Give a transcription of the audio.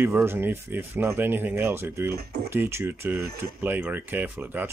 Version, if not anything else, it will teach you to play very carefully. That's